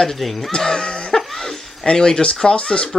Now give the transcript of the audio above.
Editing. Anyway, just cross this